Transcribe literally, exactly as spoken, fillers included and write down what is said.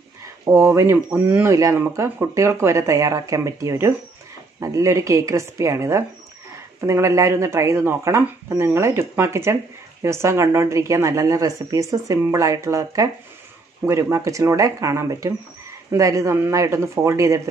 ഓവനും ഒന്നുമില്ല, നമുക്ക് കുട്ടികൾക്ക് വരെ തയ്യാറാക്കാൻ പറ്റിയൊരു നല്ലൊരു കേക്ക് റെസിപ്പിയാണിത്. അപ്പം നിങ്ങളെല്ലാവരും ഒന്ന് ട്രൈ ചെയ്ത് നോക്കണം. അപ്പം നിങ്ങൾ രുക്മ കിച്ചൺ ദിവസവും കണ്ടുകൊണ്ടിരിക്കുക. നല്ല നല്ല റെസിപ്പീസ് സിമ്പിളായിട്ടുള്ളതൊക്കെ നമുക്ക് രുക്മ കിച്ചണിലൂടെ കാണാൻ പറ്റും. എന്തായാലും ഇത് നന്നായിട്ടൊന്ന് ഫോൾഡ് ചെയ്തെടുത്ത്.